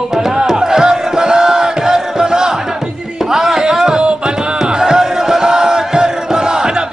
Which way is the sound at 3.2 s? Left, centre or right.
Centre.